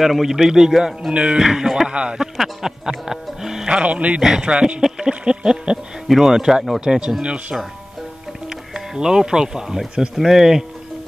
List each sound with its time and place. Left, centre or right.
0.0 s a man's voice: centre
1.1 s speech: right
1.4 s a man's voice: centre
2.3 s music: centre
3.6 s speech: right
4.2 s a man's voice: centre
4.8 s a sound: centre
6.0 s a man's voice: centre
8.5 s speech: centre